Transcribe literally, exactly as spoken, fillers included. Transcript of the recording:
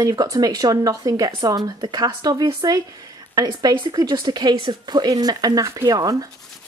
And you've got to make sure nothing gets on the cast, obviously. And it's basically just a case of putting a nappy on.